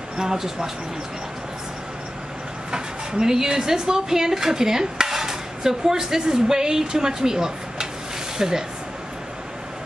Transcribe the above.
I'll just wash my hands and get out of this. I'm going to use this little pan to cook it in. So of course this is way too much meatloaf for this.